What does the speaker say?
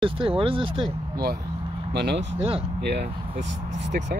This thing, what is this thing? What? My nose? Yeah. Yeah, it sticks out.